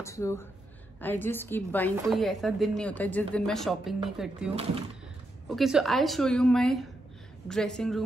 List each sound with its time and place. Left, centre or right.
0.0 s speech: centre
5.5 s speech: centre